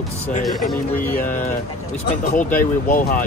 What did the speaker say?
Say, I mean, we spent the whole day with Wohai.